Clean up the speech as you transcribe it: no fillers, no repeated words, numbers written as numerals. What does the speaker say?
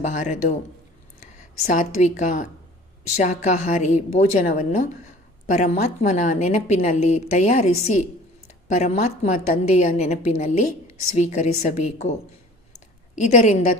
ಬಾರದು. ಸಾತ್ವಿಕ ಶಾಕಾಹಾರಿ ಭೋಜನವನ್ನು ಪರಮಾತ್ಮನ ನೆನಪಿನಲ್ಲಿ ತಯಾರಿಸಿ ಪರಮಾತ್ಮ ತಂದೆಯ ನೆನಪಿನಲ್ಲಿ ಸ್ವೀಕರಿಸಬೇಕು. ಇದರಿಂದ.